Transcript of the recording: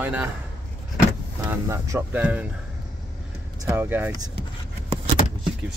And that drop down tower gate, which gives